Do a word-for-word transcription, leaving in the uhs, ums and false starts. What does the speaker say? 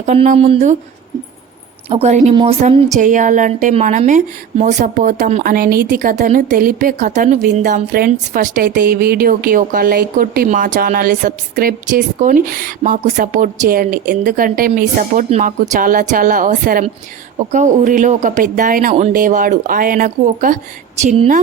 కన్నా ముందు ఒకరిని మోసం చేయాలంటే మనమే మోసపోతాం అనే నీతి కథను తెలిపే కథను విందాం ఫ్రెండ్స్. ఫస్ట్ అయితే ఈ వీడియోకి ఒక లైక్ కొట్టి మా ఛానల్ని సబ్స్క్రైబ్ చేసుకొని మాకు సపోర్ట్ చేయండి. ఎందుకంటే మీ సపోర్ట్ మాకు చాలా చాలా అవసరం. ఒక ఊరిలో ఒక పెద్ద ఆయన ఉండేవాడు. ఆయనకు ఒక చిన్న.